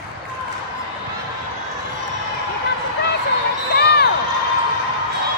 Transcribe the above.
Keep up the pressure, let's go!